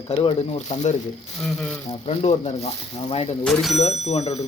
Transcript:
கருவாடுன்னு ஒரு சந்தை இருக்குது. ஃப்ரெண்டு ஒருத்தன் இருக்கான், அவன் வாங்கிட்டு வந்து 1 கிலோ 200.